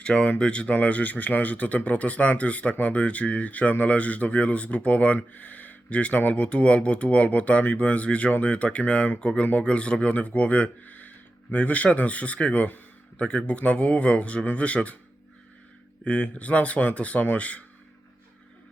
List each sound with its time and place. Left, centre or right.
0.0 s speech: left
16.0 s speech: left